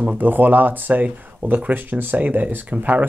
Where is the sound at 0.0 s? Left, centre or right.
Right.